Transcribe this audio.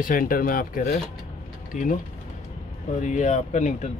Centre में आपके रहे तीनों, और ये आपका न्यूट्रल।